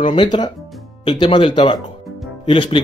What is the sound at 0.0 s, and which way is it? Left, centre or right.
Speech, centre.